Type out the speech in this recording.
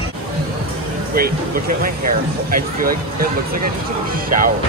Wait, look at my hair. I feel like it looks like I just took a shower.